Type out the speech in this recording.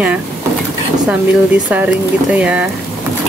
Sambil disaring gitu ya.